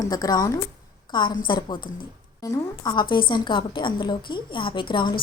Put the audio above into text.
100 గ్రాములు కారం సరిపోతుంది. నేను హాఫ్ వేసాను కాబట్టి అందులోకి 50 గ్రాములు.